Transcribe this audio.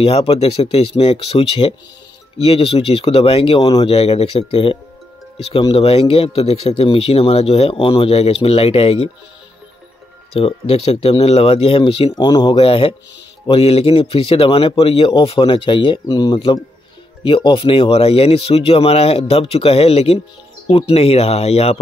यहाँ पर देख सकते हैं इसमें एक स्विच है, ये जो स्विच है इसको दबाएंगे ऑन हो जाएगा। देख सकते हैं इसको हम दबाएंगे तो देख सकते हैं मशीन हमारा जो है ऑन हो जाएगा, इसमें लाइट आएगी। तो देख सकते हैं हमने लगा दिया है, मशीन ऑन हो गया है। और ये लेकिन फिर से दबाने पर ये ऑफ होना चाहिए, मतलब ये ऑफ नहीं हो रहा है, यानी स्विच जो हमारा है दब चुका है लेकिन उठ नहीं रहा है। यहाँ पर।